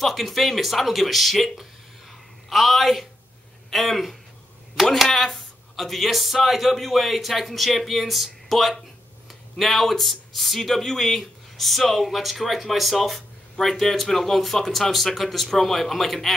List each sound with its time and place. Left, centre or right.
0.0 s speech: centre